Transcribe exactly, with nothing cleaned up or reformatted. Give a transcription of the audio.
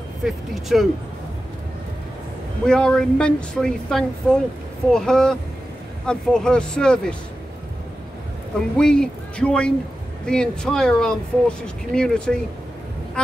fifty-two. We are immensely thankful for her and for her service, and we join the entire Armed Forces community.